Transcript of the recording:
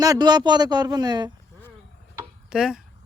না, ডুয়া পরে করবো না। তে।